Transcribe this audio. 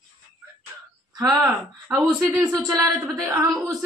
हाँ, और उसी दिन से चला रहे तो बताइए हम उस।